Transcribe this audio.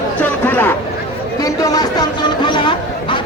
চুনখোলা, কিন্তু মাস্তান চুনখোলা।